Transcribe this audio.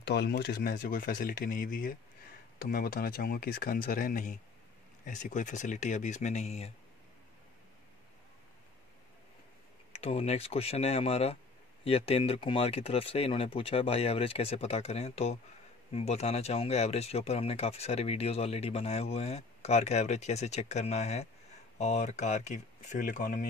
तो ऑलमोस्ट इसमें ऐसी कोई फैसिलिटी नहीं दी है। तो मैं बताना चाहूँगा कि इसका आंसर है नहीं, ऐसी कोई फैसिलिटी अभी इसमें नहीं है। तो नेक्स्ट क्वेश्चन है हमारा यतेंद्र कुमार की तरफ से, इन्होंने पूछा है भाई एवरेज कैसे पता करें। तो बताना चाहूँगा एवरेज के ऊपर हमने काफ़ी सारे वीडियोस ऑलरेडी बनाए हुए हैं, कार का एवरेज कैसे चेक करना है और कार की फ्यूल इकोनॉमी।